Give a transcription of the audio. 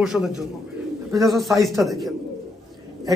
প্রমোশনের জন্য। আপনি জাস্ট সাইজটা দেখেন।